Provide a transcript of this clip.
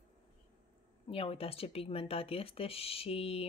Ia uitați ce pigmentat este și